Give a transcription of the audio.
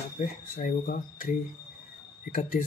यहाँ पे साइबो का 331।